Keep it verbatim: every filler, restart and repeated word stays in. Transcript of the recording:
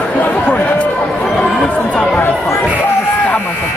Recording. You waste some time. Alright, fuck. I just stab myself.